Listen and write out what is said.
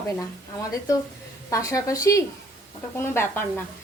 হবে না, আমাদের তো পাশাপাশি, ওটা কোনো ব্যাপার না।